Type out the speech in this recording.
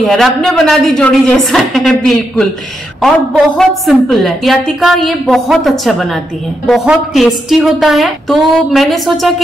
है, रब ने बना दी जोड़ी जैसा है बिल्कुल, और बहुत सिंपल है। यातिका ये बहुत अच्छा बनाती है, बहुत टेस्टी होता है। तो मैंने सोचा कि